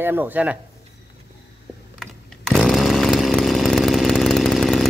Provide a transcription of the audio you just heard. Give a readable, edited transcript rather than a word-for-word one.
Em nổ xem này.